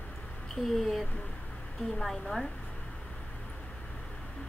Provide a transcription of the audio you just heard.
In D minor.